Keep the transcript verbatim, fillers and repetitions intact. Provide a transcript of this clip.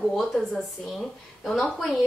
Gotas assim. Eu não conheço.